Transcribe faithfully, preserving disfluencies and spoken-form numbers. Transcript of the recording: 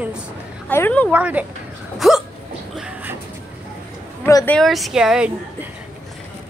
I don't know where they. Bro, they were scared.